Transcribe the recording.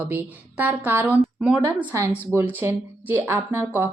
হবে। তার কারণ মডার্ন সায়েন্স বলছেন যে আপনার।